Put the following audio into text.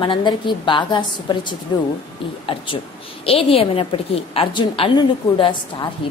మనందరికీ బాగా సుపరిచితుడు ఈ అర్జున్. ఏది ఏమైనప్పటికీ అర్జున్ అల్లుళ్ళు కూడా స్టార్ హీరో.